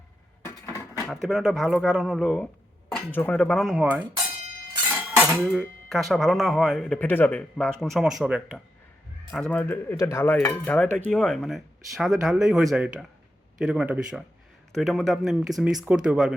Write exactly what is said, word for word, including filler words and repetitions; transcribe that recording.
হাতে বানানোটা ভালো কারণ হলো, যখন এটা বানানো হয় তখন যদি কাঁসা ভালো না হয় এটা ফেটে যাবে বা কোনো সমস্যা হবে একটা। আর যেমন এটা ঢালাইয়ের, ঢালাইটা কী হয় মানে সাজে ঢাললেই হয়ে যায় এটা, এরকম একটা বিষয়। তো এটার মধ্যে আপনি কিছু মিক্স করতেও পারবেন।